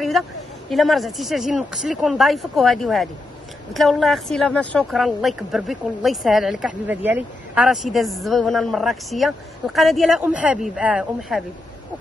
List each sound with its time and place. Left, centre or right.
0.7 s speech: centre